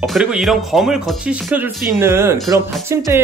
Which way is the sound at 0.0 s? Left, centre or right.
Centre.